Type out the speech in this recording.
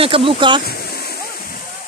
На каблуках.